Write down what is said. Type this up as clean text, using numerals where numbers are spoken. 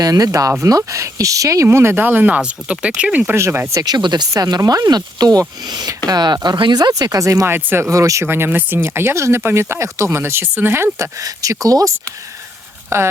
Недавно, і ще йому не дали назву. Тобто, якщо він приживеться, якщо буде все нормально, то організація, яка займається вирощуванням насіння, а я вже не пам'ятаю, хто в мене, чи Сингента, чи Клос.